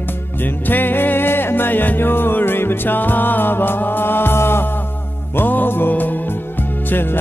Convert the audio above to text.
ရင်ထဲအမှတ်ရညိုတွေမချပါမောကိုချစ်။